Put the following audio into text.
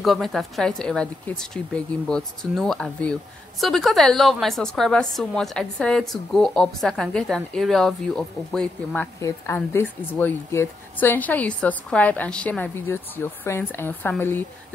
Government have tried to eradicate street begging, but to no avail. So because I love my subscribers so much, I decided to go up so I can get an aerial view of Ogbete Market, and this is what you get. So ensure you subscribe and share my video to your friends and your family.